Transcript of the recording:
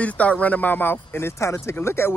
To start running my mouth, and it's time to take a look at what.